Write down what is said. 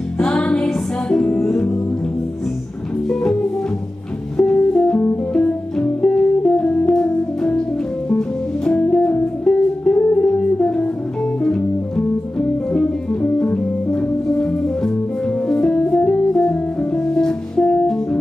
Honeysuckle rose.